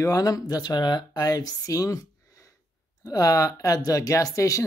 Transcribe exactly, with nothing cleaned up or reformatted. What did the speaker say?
On them. That's what I, I've seen uh, at the gas station.